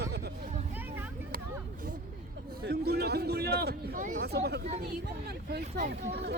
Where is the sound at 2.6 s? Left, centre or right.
Right.